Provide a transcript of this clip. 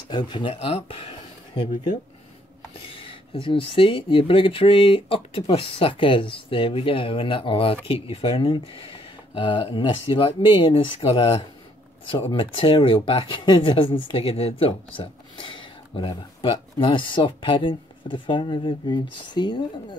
Open it up. Here we go. As you can see, the obligatory octopus suckers. There we go, and that will keep your phone in. Unless you're like me and it's got a sort of material back, it doesn't stick in it at all. So, whatever. But nice soft padding for the phone, if you can see that.